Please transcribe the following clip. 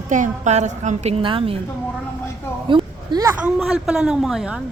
Tent para sa camping namin. Ito, mura lang ba ito? Yung, ang mahal pala ng mga yan.